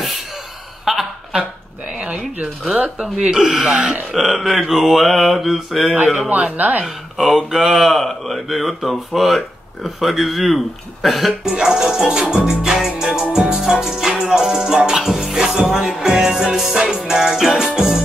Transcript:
Damn, you just ducked them bitches like. That nigga wild as hell. Like it wasn't nothing. Oh God. Like, nigga, what the fuck? The fuck is you? Out there posted with the gang, nigga. We was taught to get it off the block. It's 100 bands in the safe now. I got expensive.